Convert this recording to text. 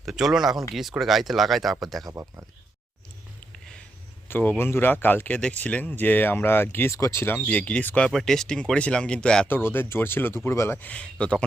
তো চলুন এখন গ্রিস করে গাড়িতে লাগাই, তারপর দেখাবো আপনাদের। তো বন্ধুরা, কালকে দেখছিলেন যে আমরা গ্রিস করছিলাম, দিয়ে গ্রিস করার পর টেস্টিং করেছিলাম, কিন্তু এত রোদের জোর ছিল দুপুরবেলায়, তো তখন।